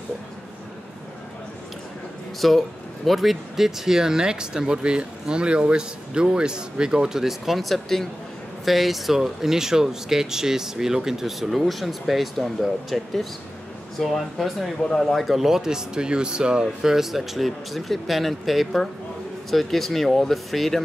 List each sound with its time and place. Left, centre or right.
2.4 s speech: centre
16.6 s speech: centre